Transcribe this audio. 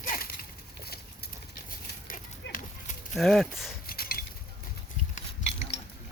Evet.